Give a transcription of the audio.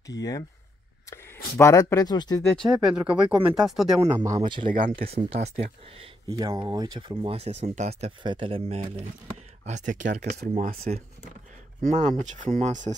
Vă arăt prețul, știți de ce? Pentru că voi comentați totdeauna, mamă, ce elegante sunt astea. Ia, ce frumoase sunt astea, fetele mele. Astea chiar că sunt frumoase. Mamă, ce frumoase.